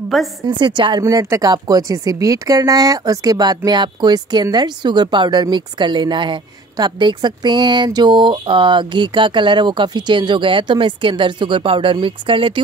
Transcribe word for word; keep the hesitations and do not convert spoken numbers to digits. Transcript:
बस तीन से चार मिनट तक आपको अच्छे से बीट करना है। उसके बाद में आपको इसके अंदर sugar powder mix कर लेना है। तो आप देख सकते हैं जो घी का कलर है वो काफ़ी चेंज हो गया है, तो मैं इसके अंदर sugar powder mix कर लेती हूँ।